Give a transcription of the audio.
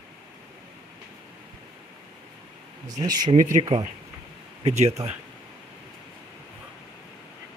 Здесь шумит река где-то.